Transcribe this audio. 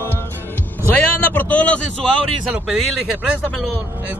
So ella anda por todos lados en su Audi, se lo pedí, le dije, préstamelo.